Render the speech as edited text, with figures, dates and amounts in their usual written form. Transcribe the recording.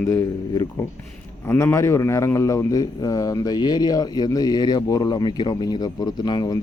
இருக்கும். அந்த மாதிரி ஒரு நேரங்களில் வந்து அந்த ஏரியா, எந்த ஏரியா போர்வெல் அமைக்கிறோம் அப்படிங்கிறத பொறுத்து நாங்கள் வந்து.